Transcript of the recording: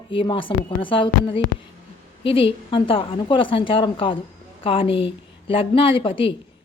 ఈ మాసము కొనసాగుతున్నది. ఇది అంత అనుకూల సంచారం కాదు. కానీ లగ్నాధిపతి